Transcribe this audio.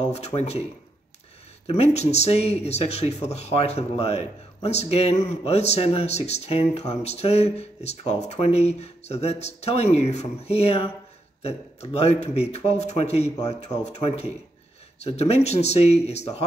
1220. Dimension C is actually for the height of the load. Once again, load center 610 times 2 is 1220. So that's telling you from here that the load can be 1220 by 1220. So dimension C is the